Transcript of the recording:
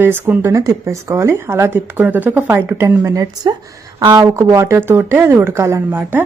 వేసుకుంటూనే తిప్పేసుకోవాలి. అలా తిప్పుకున్న తర్వాత ఒక 5 to 10 minutes ఆ ఒక వాటర్ తోటే అది ఉడకాలన్నమాట.